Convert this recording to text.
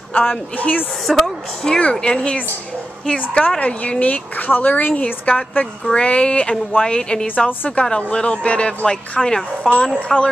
He's so cute, and he's got a unique coloring. He's got the gray and white, and he's also got a little bit of like kind of fawn color.